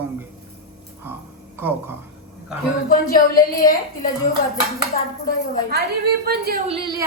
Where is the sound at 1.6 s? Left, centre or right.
Centre.